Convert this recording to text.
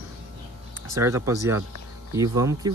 Certo, rapaziada? E vamos que